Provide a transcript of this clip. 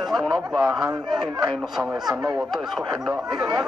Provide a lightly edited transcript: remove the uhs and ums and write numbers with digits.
Una baahan in aynu samaysano waddo isku xidho.